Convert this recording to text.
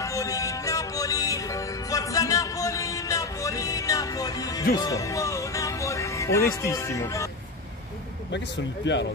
Napoli, Napoli, forza Napoli, Napoli, Napoli. Giusto. Onestissimo. Ma che sono il piano?